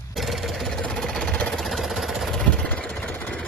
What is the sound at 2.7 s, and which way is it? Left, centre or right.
Engine, left.